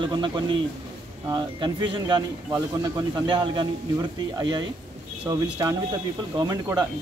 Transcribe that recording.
వాళ్ళకున్న కొన్ని కన్ఫ్యూజన్ కానీ, వాళ్ళకున్న కొన్ని సందేహాలు కానీ నివృత్తి అయ్యాయి. So will stand with the people. Government కూడా.